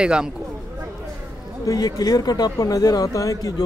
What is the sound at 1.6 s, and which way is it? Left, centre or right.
Speech, left.